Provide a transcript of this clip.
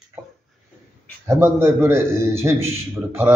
Hemen de böyle şeymiş, böyle para.